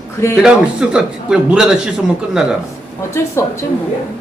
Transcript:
그래요. 그냥 쓱싹 그냥 물에다 씻으면 끝나잖아. 어쩔 수 없죠 뭐.